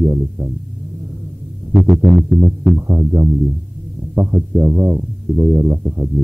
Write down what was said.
לשם. זאת הייתה נשימת שמחה גם לי. הפחד שעבר, שלא יהיה על אף אחד.